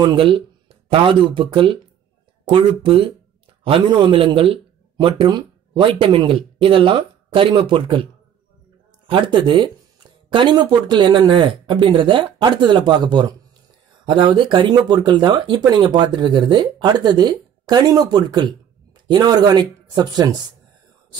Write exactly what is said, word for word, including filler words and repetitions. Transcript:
ஹார்மோன்கள், தாது உப்புக்கள், கொழுப்பு, அமினோ அமிலங்கள் மற்றும் வைட்டமின்கள், இதெல்லாம் கரிம பொருட்கள். அடுத்தது கனிம பொருட்கள் என்னென்ன அப்படின்றத அடுத்ததுல பார்க்க போறோம். அதாவது கரிம பொருட்கள் தான் இப்போ நீங்க பார்த்துட்டு இருக்கிறது. அடுத்தது கனிம பொருட்கள், இன்ஆர்கானிக் சப்ஸ்டன்ஸ்.